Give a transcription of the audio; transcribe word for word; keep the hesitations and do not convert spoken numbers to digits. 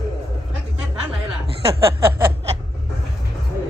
แล้วจะเต้นทางไหนล่ะ